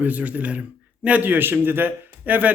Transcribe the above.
Özür dilerim. Ne diyor şimdi de? Efendim.